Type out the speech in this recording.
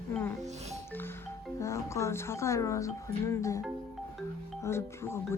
응. 내가 아까 자다 일어나서 봤는데 아주 view가.